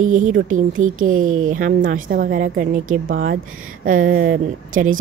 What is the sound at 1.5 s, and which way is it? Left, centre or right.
Speech, right.